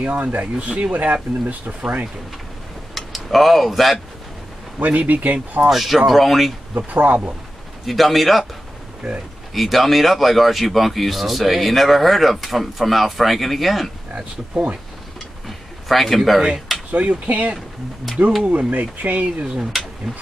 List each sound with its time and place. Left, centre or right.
0.0 s speech: right
2.9 s speech: centre
4.7 s speech: right
5.7 s speech: centre
6.9 s speech: right
7.8 s speech: centre
15.9 s speech: centre
16.2 s speech: centre
16.9 s speech: right
19.4 s speech: centre